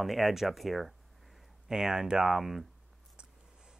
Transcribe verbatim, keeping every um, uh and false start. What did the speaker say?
On the edge up here. And um,